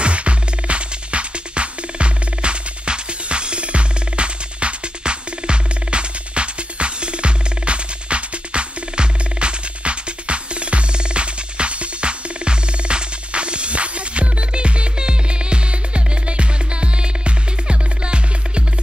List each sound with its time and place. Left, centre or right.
0.0 s music: right